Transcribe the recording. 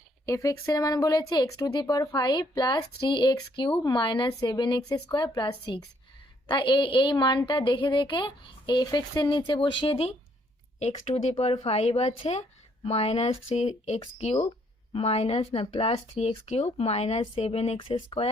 F এক্সের মান বলেছে x to the power five plus three x cube minus seven x square plus six। তা এই মানটা দেখে দেখে এফ এক্সের নিচে বসিয়ে দিই। X to the power five আছে, minus three x cube minus না plus three x cube minus seven x square।